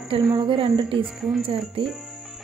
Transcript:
വറ്റൽമുളക് 2 ടീസ്പൂൺ ചേർത്തി.